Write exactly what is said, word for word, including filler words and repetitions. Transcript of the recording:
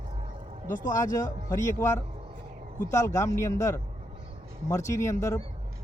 દોસ્તો, આજ ફરી એકવાર કુતાલ ગામની અંદર મરચીની અંદર.